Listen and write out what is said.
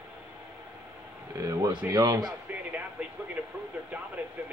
Yeah, what, some yums? Outstanding athletes looking to prove their dominance in